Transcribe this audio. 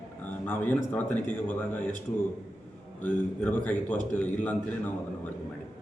ನಾವು ಏನು ಸ್ಥಳ ತನಿಖೆಗೆ ಹೋದಾಗ ಎಷ್ಟು ಇರಬೇಕಾಗಿತ್ತು ಅಷ್ಟು ಇಲ್ಲ ಅಂತೇಳಿ ನಾವು ಅದನ್ನು ವರದಿ ಮಾಡಿದ್ವಿ.